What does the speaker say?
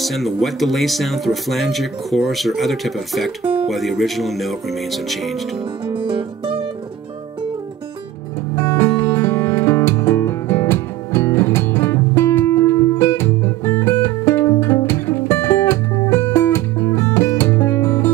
Send the wet delay sound through a flanger, chorus, or other type of effect while the original note remains unchanged.